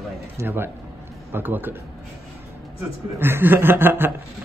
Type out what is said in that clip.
やばい。バクバク。図作れよ。